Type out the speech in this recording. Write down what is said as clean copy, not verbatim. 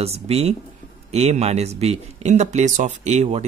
B, A minus B. In the place of A, what